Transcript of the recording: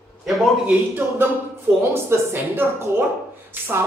About 8 of them forms the center core.